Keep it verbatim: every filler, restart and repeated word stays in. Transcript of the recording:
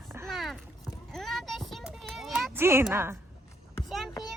Мам, надо всем привет. Тіна. Всем привет.